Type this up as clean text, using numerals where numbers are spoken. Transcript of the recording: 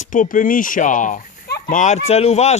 Z pupy misia. Marcel, uważaj.